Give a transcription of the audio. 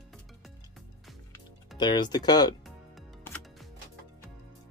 There's the code.